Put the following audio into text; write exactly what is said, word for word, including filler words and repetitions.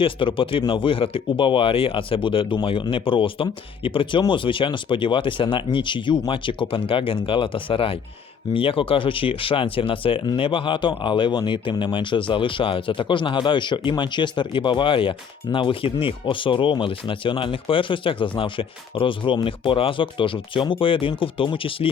Манчестеру потрібно виграти у Баварії, а це буде, думаю, непросто. І при цьому, звичайно, сподіватися на нічию в матчі Копенгаген Галатасарай. М'яко кажучи, шансів на це небагато, але вони тим не менше залишаються. Також нагадаю, що і Манчестер, і Баварія на вихідних осоромились в національних першостях, зазнавши розгромних поразок. Тож в цьому поєдинку, в тому числі,